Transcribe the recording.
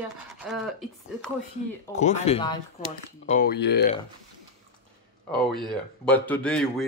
It's coffee. Oh, Coffee? I like coffee. Oh yeah. Oh yeah. But today we